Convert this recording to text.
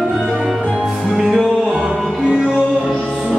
Fui melhor do que hoje.